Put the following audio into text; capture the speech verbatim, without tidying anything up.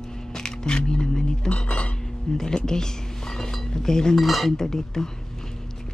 Dami naman ito. Ang dali guys. Lagay lang natin to dito.